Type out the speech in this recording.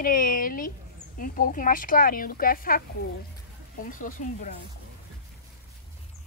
Ele um pouco mais clarinho do que essa cor, como se fosse um branco.